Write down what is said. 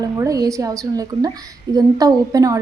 కూడా ఏసీ అవసరం లేకుండా ఇదంతా ఓపెన్.